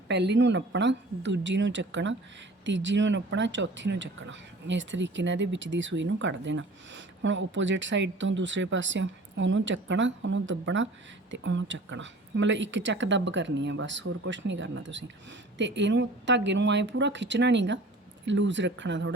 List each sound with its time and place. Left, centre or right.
0.1 s speech: right